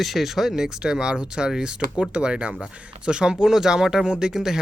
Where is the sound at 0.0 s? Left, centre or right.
Centre.